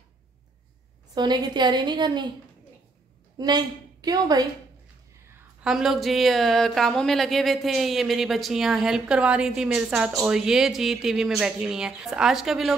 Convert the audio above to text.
सोने की तैयारी नहीं करनी? नहीं, क्यों भाई? हम लोग जी कामों में लगे हुए थे। ये मेरी बच्चियां हेल्प करवा रही थी मेरे साथ और ये जी टीवी में बैठी हुई हैं। आज का व्लॉग।